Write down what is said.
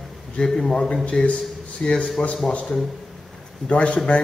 JP Morgan Chase, CS First Boston, Deutsche Bank.